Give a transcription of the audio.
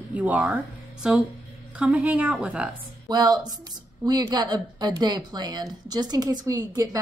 You are. So come hang out with us. Well, we've got a day planned, just in case we get back.